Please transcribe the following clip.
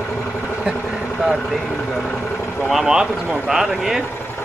Tá bem, galera. Tomar a moto desmontada aqui.